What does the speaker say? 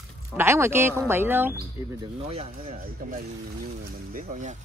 Để ngoài kia cũng bị luôn. Im đừng nói ra thế này, ở trong đây như mình biết thôi nha.